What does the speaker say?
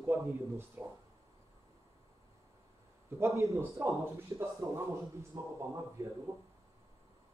Dokładnie jedną stronę. Dokładnie jedną stronę. Oczywiście ta strona może być zmapowana w wielu.